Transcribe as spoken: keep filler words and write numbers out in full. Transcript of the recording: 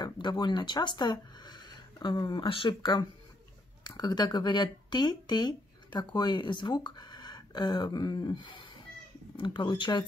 Довольно частая э, ошибка, когда говорят «ты», «ты», такой звук э, получается.